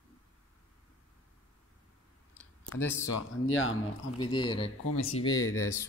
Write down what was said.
Adesso andiamo a vedere come si vede.